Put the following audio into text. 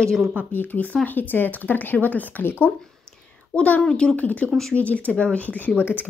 ديروا ال papier cuisson حيت تقدر الحلوة تلصق لكم. وضروري ديروا كي قلت لكم شوية ديال التباعد حيت الحلوة.